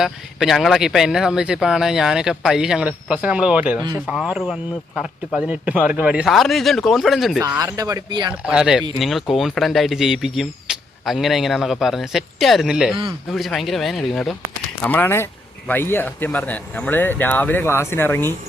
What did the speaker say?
ഇപ്പം ഞങ്ങളൊക്കെ ഇപ്പം എന്നെ സംബന്ധിച്ചിപ്പോൾ ഞാനൊക്കെ പരീക്ഷ ഞങ്ങൾ പ്ലസ് നമ്മൾ തോറ്റായിരുന്നു. പക്ഷെ സാറ് വന്ന് കറക്റ്റ് 18 മാർക്ക് പഠിക്കും. സാറിന് ഇതുണ്ട്, കോൺഫിഡൻസ് ഉണ്ട്. സാറിന്റെ പഠിപ്പീരാണ്. അതെ, നിങ്ങൾ കോൺഫിഡന്റ് ആയിട്ട് ജയിപ്പിക്കും, അങ്ങനെ എങ്ങനെയാന്നൊക്കെ പറഞ്ഞ് സെറ്റായിരുന്നില്ലേ? പിടിച്ച് ഭയങ്കര വേദന എടുക്കും കേട്ടോ. നമ്മളാണെ വയ്യ സത്യം പറഞ്ഞ. നമ്മള് രാവിലെ ക്ലാസ്സിനിറങ്ങി.